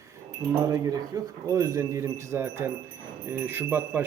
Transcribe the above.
Bunlara gerek yok. O yüzden diyelim ki zaten Şubat başı.